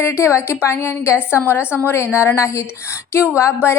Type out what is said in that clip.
ठेवा की पाणी आणि गॅस समोरासमोर येणार नाहीत किंवा बऱ्याच.